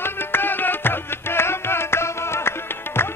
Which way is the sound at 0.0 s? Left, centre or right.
Left.